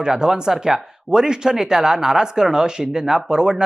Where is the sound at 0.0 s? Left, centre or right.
Centre.